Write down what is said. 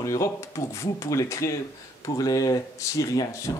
Europe pour vous, pour les Syriens.